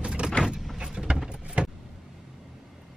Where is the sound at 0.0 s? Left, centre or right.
Right.